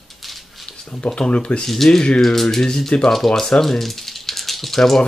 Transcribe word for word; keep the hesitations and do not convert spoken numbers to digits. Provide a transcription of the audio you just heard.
C'est important de le préciser, j'ai hésité par rapport à ça, mais après avoir